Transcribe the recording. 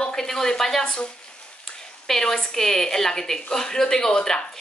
Voz que tengo de payaso, pero es que es la que tengo, no tengo otra.